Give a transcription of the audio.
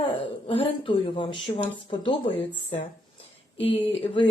Гарантую вам, що вам сподобаються, і ви.